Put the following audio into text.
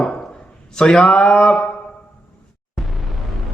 สวัสดีครับ